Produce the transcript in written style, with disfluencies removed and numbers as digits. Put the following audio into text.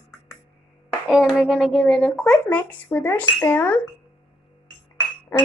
And we're going to give it a quick mix with our spoon.